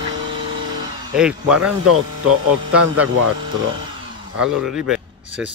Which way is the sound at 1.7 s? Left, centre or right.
Right.